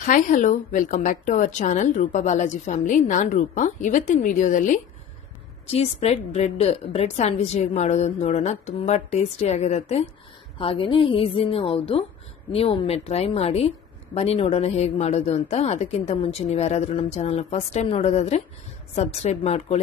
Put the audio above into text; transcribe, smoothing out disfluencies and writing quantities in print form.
Hi hello, welcome back to our channel Roopa Balaji family. ನಾನು ರೂಪಾ. ಇವತ್ತಿನ ವಿಡಿಯೋದಲ್ಲಿ cheese spread bread sandwich ಹೇಗೆ ಮಾಡೋದು ಅಂತ ನೋಡೋಣ. ತುಂಬ ಟೇಸ್ಟಿಯಾಗಿರುತ್ತೆ, ಹಾಗೆಯೇ ಈಸಿನೂ ಹೌದು. ನೀವು ಒಮ್ಮೆ ಟ್ರೈ ಮಾಡಿ. ಬನ್ನಿ ನೋಡೋಣ ಹೇಗೆ ಮಾಡೋದು ಅಂತ. ಅದಕ್ಕಿಂತ ಮುಂಚೆ ನೀವು ಯಾರಾದರೂ ನಮ್ಮ ಚಾನಲ್ನ ಫಸ್ಟ್ ಟೈಮ್ ನೋಡೋದಾದರೆ ಸಬ್ಸ್ಕ್ರೈಬ್ ಮಾಡ್ಕೊಳ್ಳಿ.